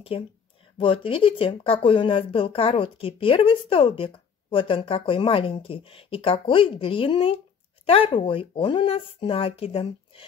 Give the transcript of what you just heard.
Вот видите, какой у нас был короткий первый столбик. Вот он какой маленький. И какой длинный второй. Он у нас с накидом.